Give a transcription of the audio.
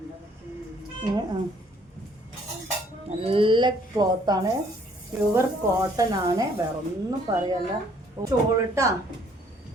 നല്ല ക്ലോത്താണ്, pure cotton ആണ്. വേറൊന്നും പറയല്ല. ഷോളിട്ടാ.